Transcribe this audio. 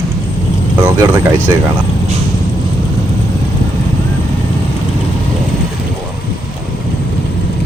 അപ്പോൾ നമുക്ക് ഇവിടുത്തെ കാഴ്ച കാണാം.